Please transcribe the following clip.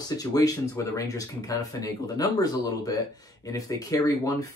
Situations where the Rangers can kind of finagle the numbers a little bit, and if they carry one